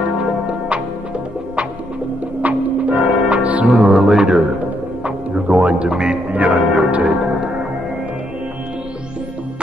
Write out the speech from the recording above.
Sooner or later, you're going to meet the Undertaker.